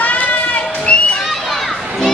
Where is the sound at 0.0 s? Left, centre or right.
Left.